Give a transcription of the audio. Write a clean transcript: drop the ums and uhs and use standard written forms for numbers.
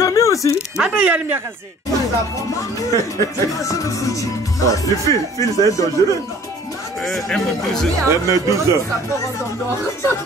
Lui aussi. Ata yani miaka ze. Oh, le Phil, c'est dangereux. M12. M12.